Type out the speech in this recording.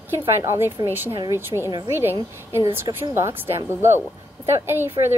You can find all the information how to reach me in a reading in the description box down below. Without any further